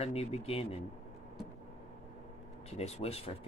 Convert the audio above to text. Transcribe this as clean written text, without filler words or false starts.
A new beginning to this wish fulfillment.